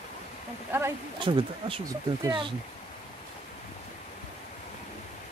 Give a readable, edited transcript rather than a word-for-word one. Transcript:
شوف قدام، شوف قدامك الجن.